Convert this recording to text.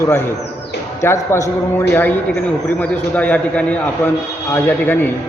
आहे. त्याच पार्श्वभूमीवर याही ठिकाणी हुपरीमध्ये सुद्धा या ठिकाणी आपण आज या ठिकाणी.